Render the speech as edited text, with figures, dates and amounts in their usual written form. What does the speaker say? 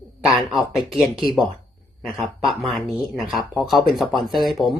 การเอาไปเกรียนคีย์บอร์ดนะครับ ประมาณนี้นะครับ เพราะเขาเป็นสปอนเซอร์ให้ผม